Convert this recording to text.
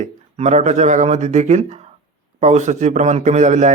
मराठवाड्याच्या भागामध्ये देखील पावसाचे प्रमाण कमी झालेले आहे.